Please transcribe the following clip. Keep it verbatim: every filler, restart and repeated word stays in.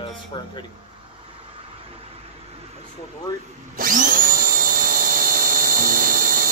Uh, spray and coating. Let's sort the roof.